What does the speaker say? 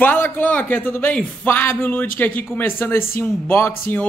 Fala, Clocker, tudo bem? Fábio Ludke aqui começando esse unboxing.